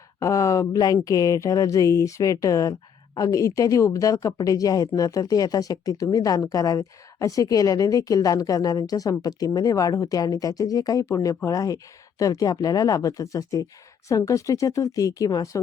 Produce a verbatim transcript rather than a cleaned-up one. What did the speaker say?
Blanket, रजई, sweater इत्यादी उबदार कपडे जे आहेत ना, तर ते यथाशक्ती तुम्ही दान करावे. असे केल्याने देखील दान करणाऱ्यांच्या संपत्तीमध्ये वाढ होते आणि त्याचे जे काही पुण्यफळ आहे तर ते आपल्याला लाभतच असते. संकष्टी चतुर्थी किंवा.